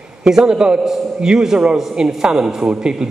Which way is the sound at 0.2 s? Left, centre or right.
Centre.